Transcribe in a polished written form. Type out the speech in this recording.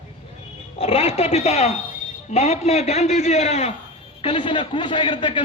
ರಾಷ್ಟ್ರಪಿತ ಮಹಾತ್ಮ ಗಾಂಧೀಜಿಯವರ ಕನಸಿನ ಕೂಸಾಗಿರ್ತಕ್ಕಂಥ.